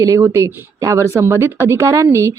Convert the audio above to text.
गेले होते. त्यावर संबंधित अधिकाऱ्यांनी.